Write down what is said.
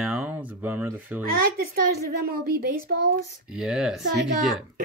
Now it's a bummer, the Phillies. I like the stars of MLB baseballs. Yes, so who'd you get?